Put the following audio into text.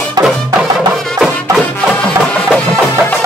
(no speech)